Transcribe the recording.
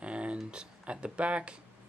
And at the back,